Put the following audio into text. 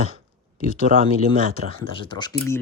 1,5 мм, навіть трошки більше.